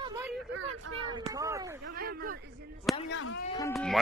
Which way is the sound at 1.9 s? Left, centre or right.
Right.